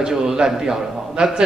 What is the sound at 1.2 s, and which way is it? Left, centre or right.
Speech, right.